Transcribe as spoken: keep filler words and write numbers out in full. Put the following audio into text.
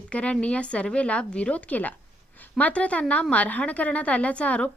शेतकऱ्यांनी या सर्वेला विरोध केला, मात्र त्यांना मारहाण करण्यात आल्याचा आरोप.